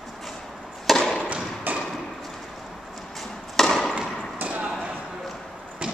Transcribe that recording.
Ah, that's good.